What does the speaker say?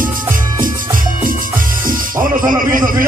Vámonos a la pista, señor.